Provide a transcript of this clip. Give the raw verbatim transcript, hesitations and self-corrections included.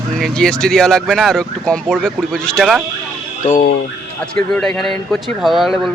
GST দেওয়া লাগবে না, আরও একটু কম পড়বে, কুড়ি পঁচিশ টাকা। তো আজকের ভিডিওটা এখানে এন্ড করছি, ভালো লাগলে বলবেন।